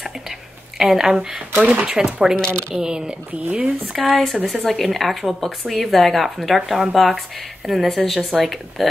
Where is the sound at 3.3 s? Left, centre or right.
Right.